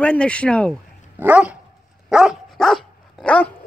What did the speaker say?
In the snow.